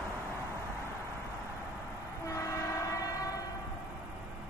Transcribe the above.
(no speech)